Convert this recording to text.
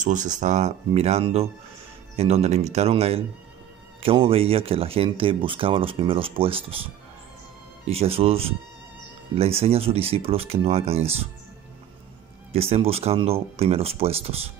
Jesús estaba mirando en donde le invitaron a él, cómo veía que la gente buscaba los primeros puestos. Y Jesús le enseña a sus discípulos que no hagan eso, que estén buscando primeros puestos.